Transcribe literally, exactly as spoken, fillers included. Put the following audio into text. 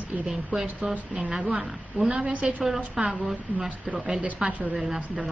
Y de impuestos en la aduana. Una vez hechos los pagos, nuestro, el despacho de las, de